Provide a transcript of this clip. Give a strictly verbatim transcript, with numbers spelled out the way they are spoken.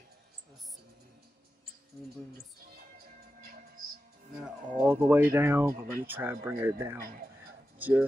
Let's see. Let me bring this not all the way down, but let me try to bring it down just.